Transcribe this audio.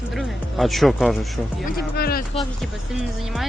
Друге. А що кажуть, що? Ну, типу, кажуть, хлопці, типу, цим не займаються.